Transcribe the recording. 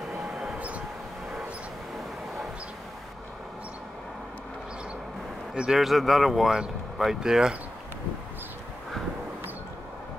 And there's another one right there.